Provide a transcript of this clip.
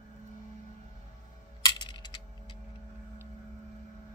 (no speech)